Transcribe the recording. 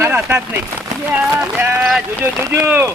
હતા જ નહીં. અલ્યા, જોજો જોજો.